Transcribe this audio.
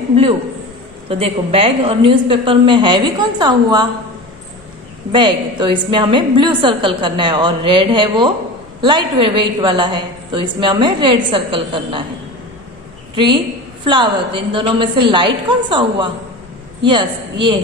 Blue. तो देखो bag और न्यूज़पेपर में हैवी कौन सा हुआ? बैग। तो इसमें हमें ब्लू सर्कल करना है और रेड है वो लाइट वेट वाला है, तो इसमें हमें रेड सर्कल करना है। ट्री, फ्लावर, तो इन दोनों में से लाइट कौन सा हुआ? यस, ये।